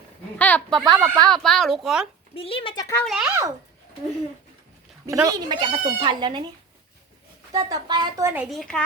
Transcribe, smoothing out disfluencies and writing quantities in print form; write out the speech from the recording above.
ให้ป๊าป๊าป๊าป๊าป๊าเอาลูกก่อน บิลลี่มันจะเข้าแล้ว บิลลี่นี่มันจะผสมพันธุ์แล้วนะเนี่ย ตัวต่อไปเอาตัวไหนดีคะ